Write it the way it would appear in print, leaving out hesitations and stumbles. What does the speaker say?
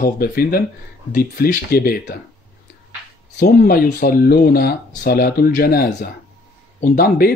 Befinden, die Pflichtgebete. Thumma yusalluna salatul janaza. Und dann beten